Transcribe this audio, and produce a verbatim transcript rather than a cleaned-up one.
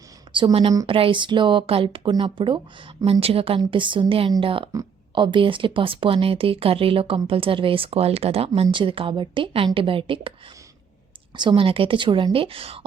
So మనం రైస్లో కలుపుకున్నప్పుడు మంచిగా కనిపిస్తుంది. అండ్ ఆబ్వియస్లీ పసుపు అనేది కర్రీలో కంపల్సరీ వేసుకోవాలి కదా, మంచిది కాబట్టి, యాంటీబయాటిక్. సో మనకైతే చూడండి.